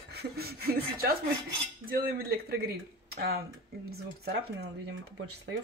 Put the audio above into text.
Но сейчас мы делаем электрогриль. Звук царапины, надо, видимо, побольше слоев.